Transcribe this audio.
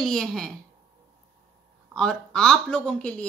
लिए हैं और आप लोगों के लिए।